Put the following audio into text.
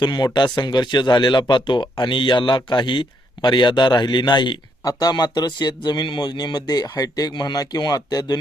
मोठा संघर्ष झालेला पाहतो आणि याला काही मर्यादा राहिली नाही. आता मात्र शेतजमीन मोजणीमध्ये हायटेक म्हणा किंवा अत्याधुनिक.